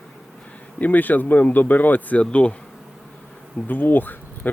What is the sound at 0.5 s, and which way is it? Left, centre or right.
Speech, left.